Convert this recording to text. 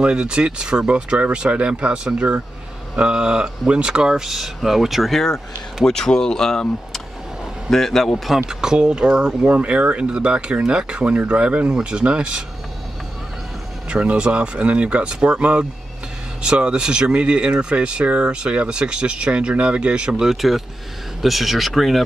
Ventilated seats for both driver's side and passenger. Wind scarves, which are here, which will that will pump cold or warm air into the back of your neck when you're driving, which is nice. Turn those off, and then you've got sport mode. So this is your media interface here. So you have a 6-disc changer, navigation, Bluetooth. This is your screen up.